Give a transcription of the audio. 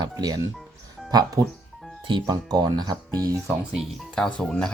ครับเหรียญ พระพุทธีปังกรนะครับ ปี 2490 นะ